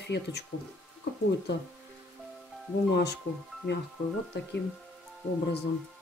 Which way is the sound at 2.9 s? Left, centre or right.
Left.